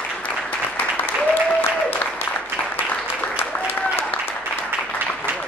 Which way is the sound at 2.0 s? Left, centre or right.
Left.